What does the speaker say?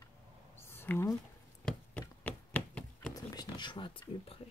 So. Jetzt habe ich noch schwarz übrig.